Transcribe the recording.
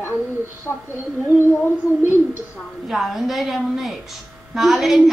Aan hun vakken en hun hadden gewoon mee moeten gaan. Ja, hun deden helemaal niks. Nou, alleen.